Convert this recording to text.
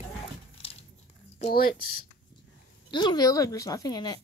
Bullets. Doesn't feel like there's nothing in it.